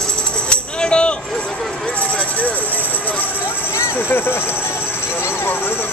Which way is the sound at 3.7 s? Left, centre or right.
Left.